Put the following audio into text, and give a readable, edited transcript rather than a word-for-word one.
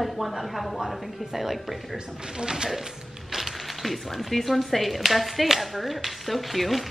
Like one that we have a lot of in case I like break it or something. Let's try this. These ones. These ones say best day ever. So cute.